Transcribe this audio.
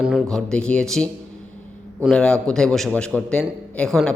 ঘর দেখিয়েছি, ওনারা কোথায় বসবাস করতেন। এখন।